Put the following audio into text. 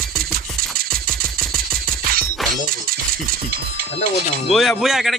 சண்டை போட்டாங்க. பூயா பூயா. கிடை.